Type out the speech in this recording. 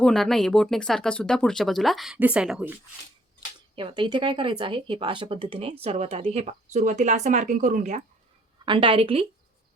होणार नाही, बोटनेकसारखा सुद्धा पुढच्या बाजूला दिसायला होईल. हे आता इथे काय करायचं आहे, हे पहा अशा पद्धतीने सर्वात आधी हे पहा सुरुवातीला असं मार्किंग करून घ्या आणि डायरेक्टली.